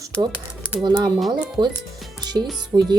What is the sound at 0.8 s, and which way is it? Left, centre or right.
Speech, right.